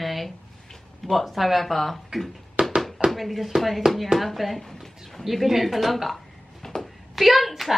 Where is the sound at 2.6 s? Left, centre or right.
Right.